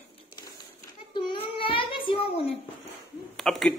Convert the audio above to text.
तुमने क्या शिवम ने? अब।